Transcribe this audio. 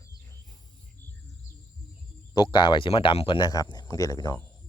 ตกกาไว้สิมาดำเพิ่นนะครับบางทีแหละพี่น้อง